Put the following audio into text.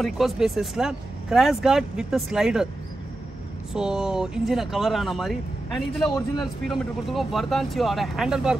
Request பேசிஸில் crash guard with slider, so இன்ஜினை cover ஆன மாதிரி. அண்ட் இதில் ஒரிஜினல் ஸ்பீடோமீட்டர் கொடுத்துருக்கோம். வர்தான்சியோட ஹேண்டில் பார்.